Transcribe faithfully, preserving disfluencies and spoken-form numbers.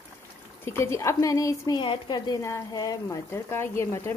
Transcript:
ठीक है जी। अब मैंने इसमें ऐड कर देना है मटर का। ये मटर।